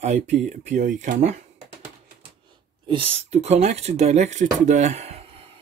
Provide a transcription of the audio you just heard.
IP PoE camera is to connect it directly to the